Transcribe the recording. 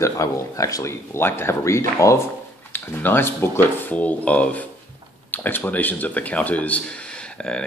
That I will actually like to have a read of. A nice booklet full of explanations of the counters and